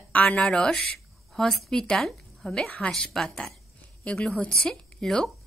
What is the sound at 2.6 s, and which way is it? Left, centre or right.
Speech, centre.